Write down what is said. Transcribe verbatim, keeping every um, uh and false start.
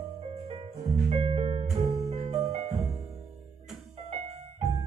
(no speech)